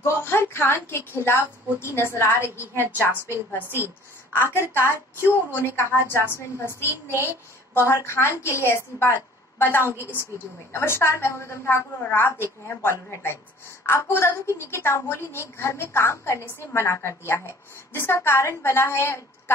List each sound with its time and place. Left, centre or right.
0.0 s a woman's voice: left
4.3 s a woman's voice: left